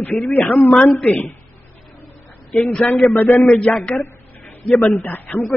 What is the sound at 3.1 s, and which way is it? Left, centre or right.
Speech, left.